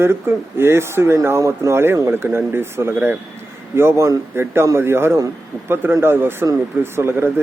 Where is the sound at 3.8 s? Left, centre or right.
Right.